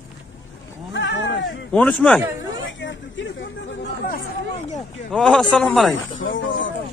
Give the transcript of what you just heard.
13 ming. Assalomu alaykum.